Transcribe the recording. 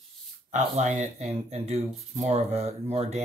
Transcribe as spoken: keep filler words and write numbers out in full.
outline it and, and do more of a more damage.